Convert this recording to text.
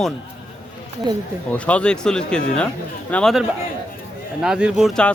ও সহজে 41 কেজি না? মানে আমাদের নাজিরপুর চা।